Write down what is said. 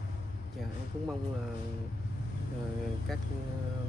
Dạ, em cũng mong là các.